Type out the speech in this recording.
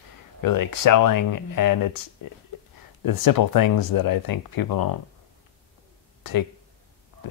really excelling. And it's the simple things that I think people don't take.